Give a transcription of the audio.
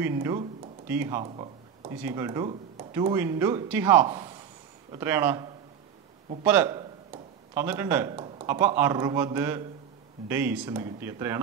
Into T half is equal to 2 into T half എത്രയാണ്? 30 തന്നിട്ടുണ്ട്. അപ്പൊ 60 ഡേയ്സ് എന്ന് കിട്ടി. എത്രയാണ്?